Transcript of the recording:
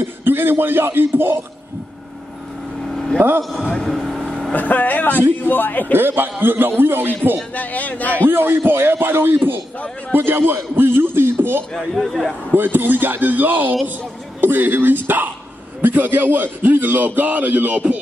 Do any one of y'all eat pork? Huh? See? Everybody, no, we don't eat pork. We don't eat pork. Everybody don't eat pork. But guess what? We used to eat pork. But until we got these laws, we stopped. Because guess what? You either love God or you love pork.